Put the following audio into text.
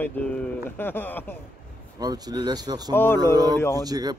Et de. Ouais, mais tu le laisses faire son Oh là là, monologue, puis tu.